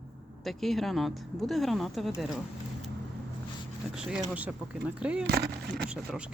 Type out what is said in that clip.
Такий гранат. Буде гранатове дерево. Так що я його ще поки накрию, ще трошки.